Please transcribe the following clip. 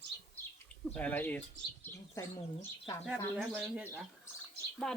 ใส่อะไรอีก ใส่หมูสาม แซ่บอยู่แล้วบริเฮ็ดอ่ะ บ้าน